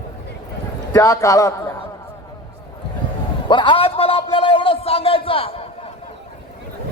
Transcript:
त्या काळातल्या. पण आज मला आपल्याला एवढंच सांगायचं आहे.